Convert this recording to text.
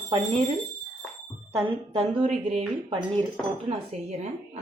பன்னீர் tandoori gravy பன்னீர் போட்டு நான் செய்கிறேன்.